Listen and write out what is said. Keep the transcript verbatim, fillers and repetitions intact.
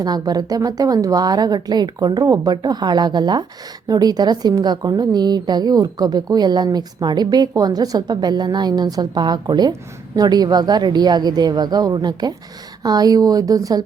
ಚೆನ್ನಾಗಿ ಬರುತ್ತೆ. ಮತ್ತು ಒಂದು ವಾರಗಟ್ಟಲೆ ಇಟ್ಕೊಂಡ್ರು ಒಬ್ಬಟ್ಟು ಹಾಳಾಗಲ್ಲ. ನೋಡಿ, ಈ ಥರ ಸಿಮ್ಗೆ ಹಾಕ್ಕೊಂಡು ನೀಟಾಗಿ ಹುರ್ಕೋಬೇಕು. ಎಲ್ಲ ಮಿಕ್ಸ್ ಮಾಡಿ. ಬೇಕು ಅಂದರೆ ಸ್ವಲ್ಪ ಬೆಲ್ಲನ ಇನ್ನೊಂದು ಸ್ವಲ್ಪ ಹಾಕ್ಕೊಳ್ಳಿ. ನೋಡಿ, ಇವಾಗ ರೆಡಿಯಾಗಿದೆ. ಇವಾಗ ಹೂರ್ಣಕ್ಕೆ ಇವು ಇದೊಂದು ಸ್ವಲ್ಪ.